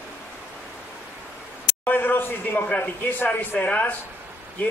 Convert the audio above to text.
Πρόεδρος της Δημοκρατικής Αριστεράς,